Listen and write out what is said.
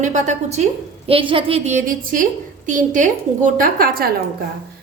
পাতা কুচি। এর সাথে দিয়ে দিচ্ছি 3টে গোটা কাঁচা লঙ্কা।